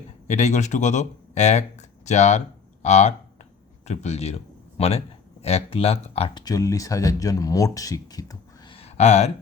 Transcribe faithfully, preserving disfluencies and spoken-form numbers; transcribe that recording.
এটা equals to কত? এক চার আট ট্রিপল জিরো, মানে এক লাখ আটচল্লিশ হাজার জন মোট শিক্ষিত। আর।